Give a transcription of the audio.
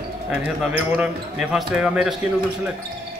En hérna mér fannst við eiga meira skilið út úr þessum leik.